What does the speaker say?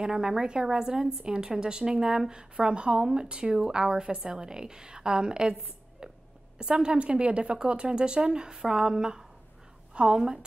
And our memory care residents and transitioning them from home to our facility. It's sometimes can be a difficult transition from home.